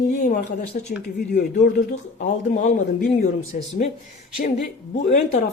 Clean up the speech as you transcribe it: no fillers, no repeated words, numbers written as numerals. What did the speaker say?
Dinleyeyim arkadaşlar çünkü videoyu durdurduk. Aldım almadım bilmiyorum sesimi. Şimdi bu ön taraf.